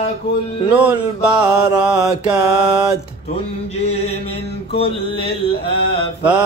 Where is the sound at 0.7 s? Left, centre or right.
Centre.